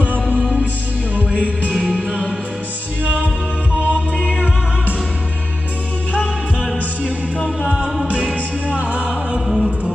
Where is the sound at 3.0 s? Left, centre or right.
Right.